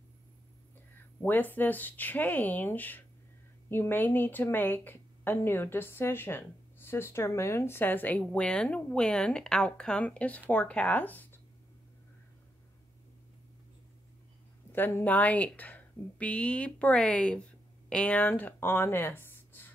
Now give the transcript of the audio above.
With this change, you may need to make a new decision. Sister Moon says a win-win outcome is forecast. The Knight, be brave and honest.